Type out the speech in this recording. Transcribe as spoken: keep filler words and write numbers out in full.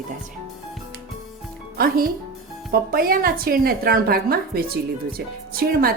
લીધા છે. અહીં પપૈયાના છીણને ત્રણ ભાગમાં વહેંચી લીધું છે. છીણમાં.